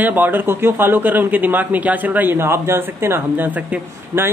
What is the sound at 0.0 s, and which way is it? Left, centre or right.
Speech, right.